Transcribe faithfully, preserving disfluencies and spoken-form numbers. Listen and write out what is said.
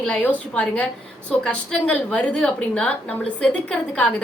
யோசிச்சு பாருங்க. சோ கஷ்டங்கள் வருது அப்படின்னா நம்மள செதுக்கிறதுக்காக.